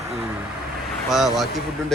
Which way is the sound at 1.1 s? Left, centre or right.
Centre.